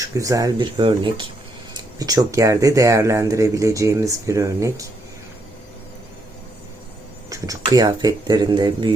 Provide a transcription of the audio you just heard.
Güzel bir örnek. Birçok yerde değerlendirebileceğimiz bir örnek. Çocuk kıyafetlerinde, büyük.